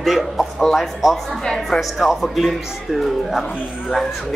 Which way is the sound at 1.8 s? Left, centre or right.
Centre.